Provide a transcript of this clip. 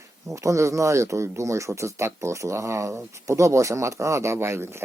Ну, хто не знає, то думає, що це так просто. Ага, сподобалася матка, а давай він.